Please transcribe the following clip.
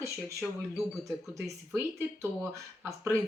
Що якщо ви любите кудись вийти, то в принципі.